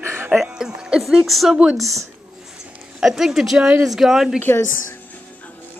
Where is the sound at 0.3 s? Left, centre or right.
Centre.